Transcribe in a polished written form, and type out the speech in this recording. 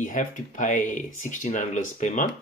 have to pay $69 per month.